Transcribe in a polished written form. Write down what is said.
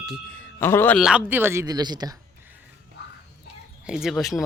কি আমার বাবা লাভ দিয়ে বাজিয়ে দিল সেটা। এই যে বৈষ্ণব।